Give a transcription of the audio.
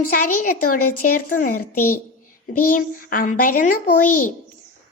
ശരീരത്തോട് ചേർത്തു നിർത്തി. ഭീം അമ്പരന്നു പോയി.